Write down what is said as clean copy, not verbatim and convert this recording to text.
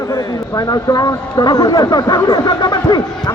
Final shot. Thakuria shot, Thakuria shot, number 3.